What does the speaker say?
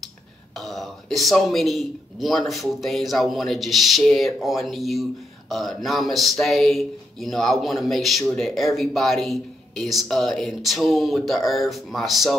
It's so many wonderful things I want to just shed on you. Namaste. You know, I want to make sure that everybody is in tune with the earth, myself.